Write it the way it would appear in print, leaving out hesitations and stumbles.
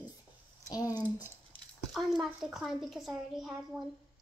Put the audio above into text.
And Automatic decline because I already have one.